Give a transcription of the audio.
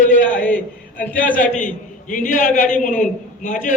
आहे आणि त्यासाठी इंडिया आघाडी म्हणून माझे.